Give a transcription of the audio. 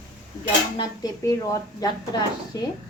জগন্নাথ দেবের রথযাত্রা আসছে।